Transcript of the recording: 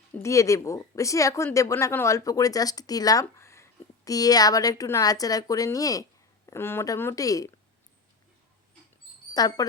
দিয়ে দেব। বেশি এখন দেবো না, এখন অল্প করে জাস্ট দিলাম। দিয়ে আবার একটু নাড়াচাড়া করে নিয়ে মোটামুটি তারপরে।